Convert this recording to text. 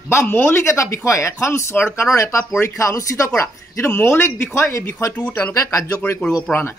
বা মৌলিক এটা বিষয়, এখন চৰকাৰৰ এটা পৰীক্ষা অনুষ্ঠিত কৰা যিটো মৌলিক বিষয়, এই বিষয়টো তেওঁলোকে কাৰ্যকৰী কৰিব পৰা নাই।